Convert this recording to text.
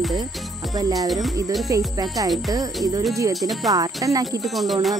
അപ്പോൾ എല്ലാവരും ഇതൊരു ഫേസ് പാക്കായിട്ട് ഇതൊരു ജീവിതത്തിന്റെ പാർട്ട് തന്നെ ആക്കിയിട്ട് കൊണ്ടുപോകണം.